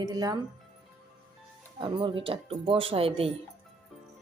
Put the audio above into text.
দিলাম। আর মুরগিটা একটু বসাই দিই।